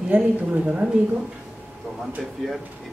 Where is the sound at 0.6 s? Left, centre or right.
Right.